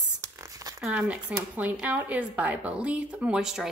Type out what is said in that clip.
Next thing I'm pulling out is by Belif Moisturizing.